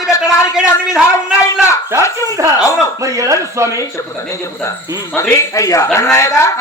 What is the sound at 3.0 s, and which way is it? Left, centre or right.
Speech, right.